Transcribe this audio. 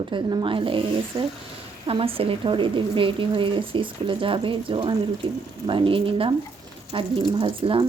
এখানে ময়লা লেগে গেছে। আমার ছেলেটাও রেডি রেডি হয়ে গেছে, স্কুলে যাবে। তো আমি রুটি বানিয়ে নিলাম আর ডিম ভাজলাম।